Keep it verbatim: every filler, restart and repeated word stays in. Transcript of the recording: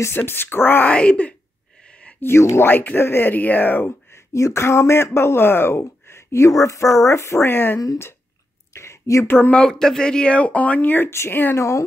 Subscribe, you like the video, you comment below, you refer a friend, you promote the video on your channel.